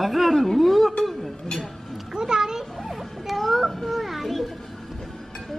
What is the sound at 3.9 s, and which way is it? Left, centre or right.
Children playing, centre.